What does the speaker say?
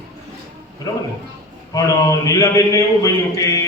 બરાબર ને? પણ નીલાબેનને એવું બન્યું કે